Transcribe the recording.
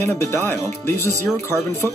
Cannabidiol leaves a zero carbon footprint.